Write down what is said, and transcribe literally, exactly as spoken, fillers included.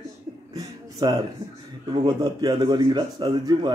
Sara, eu vou contar uma piada agora engraçada demais.